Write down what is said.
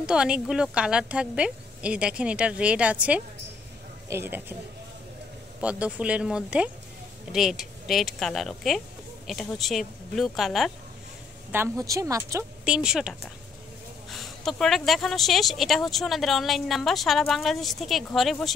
তো অনেকগুলো কালার থাকবে। এই যে দেখেন এটা রেড আছে, এই যে দেখেন পদ্ম ফুলের মধ্যে red, red colour. ওকে, এটা হচ্ছে ব্লু কালার, দাম হচ্ছে মাত্র 300 টাকা। তো প্রোডাক্ট দেখানো শেষ। এটা হচ্ছে ওনাদের অনলাইন নাম্বার। সারা বাংলাদেশ থেকে ঘরে বসে।